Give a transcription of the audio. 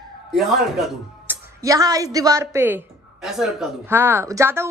यहाँ लटका दूं? यहाँ इस दीवार पे ऐसा लटका दूं? हाँ, ज्यादा।